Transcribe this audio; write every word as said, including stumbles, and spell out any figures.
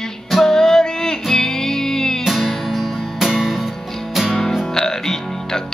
りありった。